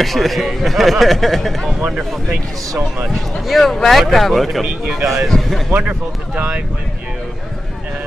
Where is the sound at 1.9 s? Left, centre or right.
Centre.